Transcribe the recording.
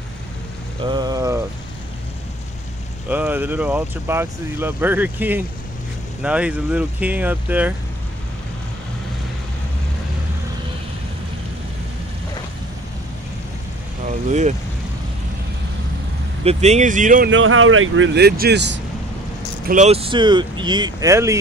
The little altar boxes. You love Burger King. Now he's a little king up there. Hallelujah. The thing is, you don't know how like religious close to you, Ellie.